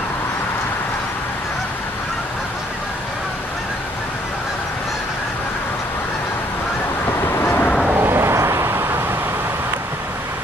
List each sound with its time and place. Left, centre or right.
7.1 s honk: left
8.0 s vehicle: right
8.3 s vehicle: right